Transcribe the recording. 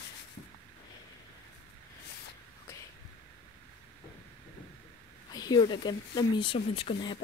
Okay. I hear it again. That means something's gonna happen.